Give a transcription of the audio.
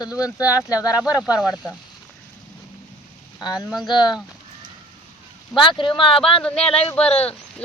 लोणचं असल्यावर जरा बरं परवडतं. आणि मग भाकरी बांधून न्यायला बी बरं.